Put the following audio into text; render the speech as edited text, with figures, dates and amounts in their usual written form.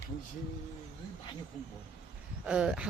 당신을 많이 공부해요.